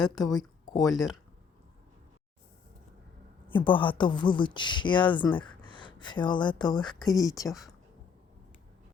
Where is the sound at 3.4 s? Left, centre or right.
Centre.